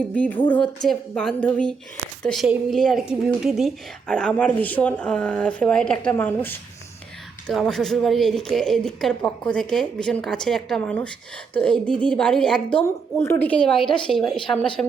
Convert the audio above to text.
বিভুর হচ্ছে বান্ধবী, তো সেই মিলিয়ে আর কি বিউটি দি। আর আমার ভীষণ ফেভারিট একটা মানুষ। তো আমার শ্বশুরবাড়ির এদিককার পক্ষ থেকে ভীষণ কাছের একটা মানুষ। তো এই দিদির বাড়ির একদম উল্টো দিকে যে বাড়িটা, সেই বাড়ির সামনাসামনি।